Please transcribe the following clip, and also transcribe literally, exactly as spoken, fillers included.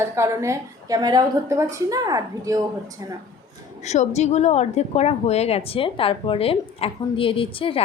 কারণে ক্যামেরাও ধরতে পারছি না আর ভিডিও হচ্ছে না। সবজিগুলো অর্ধেক করা হয়ে গেছে, তারপরে এখন দিয়ে দিচ্ছে।